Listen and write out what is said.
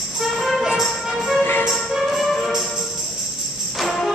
(no speech)